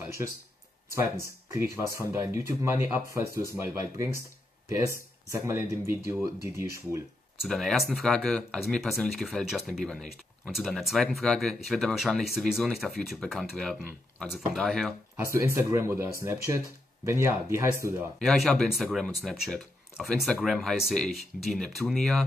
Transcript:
Falsch ist. Zweitens, kriege ich was von deinem YouTube-Money ab, falls du es mal weit bringst? PS, sag mal in dem Video, Didi ist schwul. Zu deiner ersten Frage, also mir persönlich gefällt Justin Bieber nicht. Und zu deiner zweiten Frage, ich werde wahrscheinlich sowieso nicht auf YouTube bekannt werden. Also von daher, hast du Instagram oder Snapchat? Wenn ja, wie heißt du da? Ja, ich habe Instagram und Snapchat. Auf Instagram heiße ich die Neptunia.